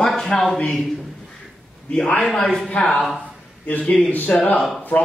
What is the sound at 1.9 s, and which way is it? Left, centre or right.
Speech, centre.